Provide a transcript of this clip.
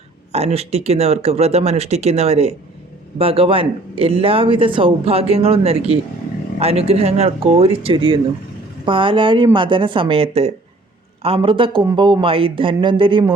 അനുഷ്ഠിക്കുന്നവർക്ക്, വ്രതമനുഷ്ഠിക്കുന്നവരെ ഭഗവാൻ എല്ലാവിധ സൗഭാഗ്യങ്ങളും നൽകി അനുഗ്രഹങ്ങൾ കോരിച്ചൊരിയുന്നു. പാലാഴി മഥന സമയത്ത് അമൃതകുംഭവുമായി ധന്വന്തരി.